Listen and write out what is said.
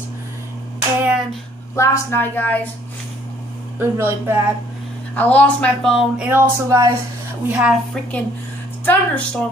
And last night, guys, it was really bad. I lost my phone, and also, guys, we had a freaking thunderstorm.